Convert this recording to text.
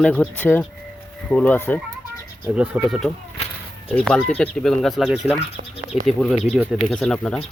অনেক হচ্ছে, ফুলও আছে, এগুলো ছোট ছোট। এই বালতিতে একটি বেগুন গাছ লাগিয়েছিলাম, ইতিপূর্বের ভিডিওতে দেখেছেন আপনারা।